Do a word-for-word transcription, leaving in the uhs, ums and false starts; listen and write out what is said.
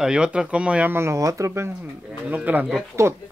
Hay otras, ¿cómo se llaman los otros, ven? Los grandototes.